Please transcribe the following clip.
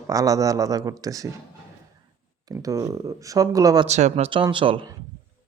আলাদা আলাদা করতেছি, কিন্তু সবগুলো বাচ্চা আপনার চঞ্চল।